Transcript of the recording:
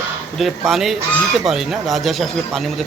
ওদের পানি দিতে পারি না, রাজহাঁস আসলে পানির মধ্যে।